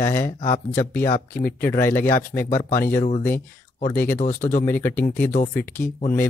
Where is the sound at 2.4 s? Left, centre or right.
Left.